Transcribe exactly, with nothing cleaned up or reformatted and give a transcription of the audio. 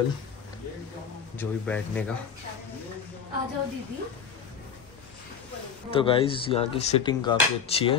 जो भी बैठने का। आ जाओ दीदी। तो गाइज यहाँ की सिटिंग काफ़ी अच्छी है।